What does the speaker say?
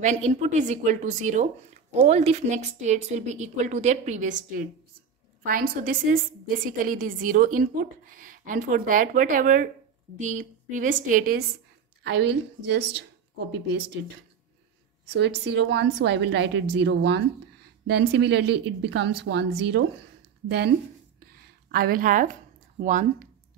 When input is equal to 0, all the next states will be equal to their previous states. Fine. So this is basically the 0 input, and for that, whatever the previous state is, I will just copy paste it. So it's 0 1, so I will write it 0 1. Then similarly it becomes 1 0. Then I will have 1.